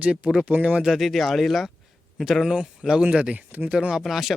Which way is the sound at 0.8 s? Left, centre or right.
Centre.